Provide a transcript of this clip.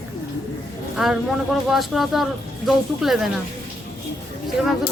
আর মনে করো বয়স্করা তো আর যৌতুক নেবে না, সেরকম একজন।